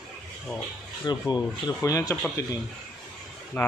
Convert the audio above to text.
Oh, strobonya cepat ini. Nah,